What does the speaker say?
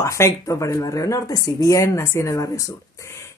Afecto por el barrio norte, si bien nací en el barrio sur.